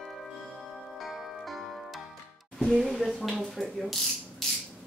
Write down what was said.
Maybe this one will fit you.